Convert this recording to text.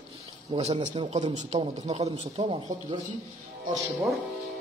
وغسلنا أسنانه قدر المستطاع ونضفناه قدر المستطاع، وهنحط دلوقتي arch bar.